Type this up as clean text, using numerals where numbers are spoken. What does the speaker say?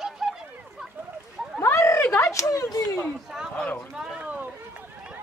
მარე გაჩუნდი! არა.